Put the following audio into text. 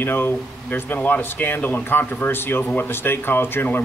You know, there's been a lot of scandal and controversy over what the state calls general